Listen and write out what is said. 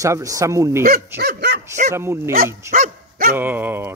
Samuneggi, samuneggi. Oh.